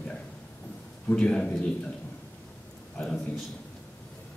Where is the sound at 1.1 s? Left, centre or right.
Centre.